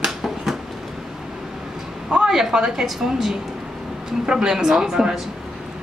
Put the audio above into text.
Olha, pó da Kat Von D. Tem problemas com a embalagem.